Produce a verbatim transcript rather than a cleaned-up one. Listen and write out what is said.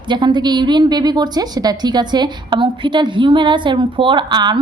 যেখান থেকে urine baby করছে সেটা ঠিক আছে এবং ফিটাল হিউমেরাস এবং ফোর আর্ম।